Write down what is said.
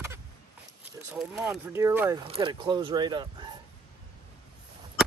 Just holding on for dear life. Look at it close right up.